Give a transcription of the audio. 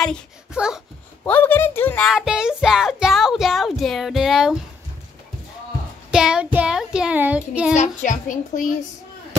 So what we're gonna do nowadays? Down, down, down, down, down, down, down, down. Can you stop jumping, please?